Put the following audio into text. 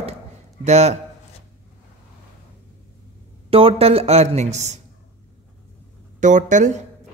The total earnings. Total